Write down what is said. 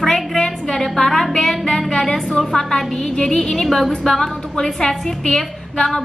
Fragrance, gak ada paraben, dan gak ada sulfat tadi. Jadi ini bagus banget untuk kulit sensitif, gak.